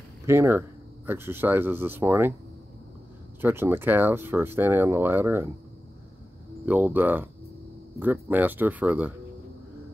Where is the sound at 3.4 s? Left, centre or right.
Centre.